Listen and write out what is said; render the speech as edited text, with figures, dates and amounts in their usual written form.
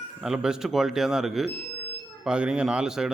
நல்ல பெஸ்ட்டு குவாலிட்டியாக தான் இருக்குது. பார்க்குறீங்க, நாலு சைடும்.